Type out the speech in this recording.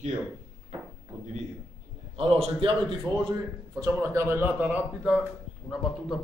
Io condivido. Allora, sentiamo i tifosi, facciamo una carrellata rapida, una battuta.